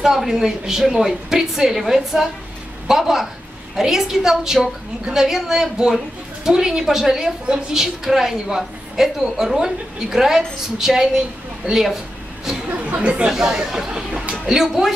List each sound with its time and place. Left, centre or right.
0.0 s a woman's voice: centre
12.7 s speech: right
13.3 s a woman's voice: centre